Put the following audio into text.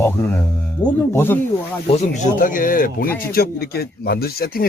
아, 그러네. 모든 버섯, 본인이 와가지고. 버섯 비슷하게 본인 직접 이렇게 만드 세팅해.